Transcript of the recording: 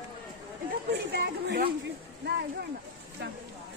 Bag.